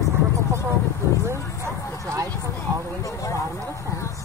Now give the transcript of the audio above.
Purple, purple, blue, blue. Drive them all the way to the bottom of the fence.